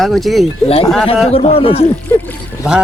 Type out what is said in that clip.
Like সাহায্য করবো না।